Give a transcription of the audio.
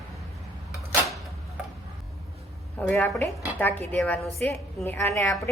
હવે આપણે ઢાંકી દેવાનું છે ને આને આપણે.